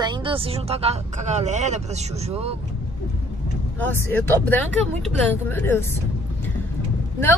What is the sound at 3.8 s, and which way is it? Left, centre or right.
Speech, centre.